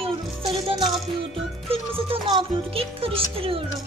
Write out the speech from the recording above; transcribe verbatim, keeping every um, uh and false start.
Sarıda ne yapıyorduk? Kırmızıda ne yapıyorduk? Hep karıştırıyorum.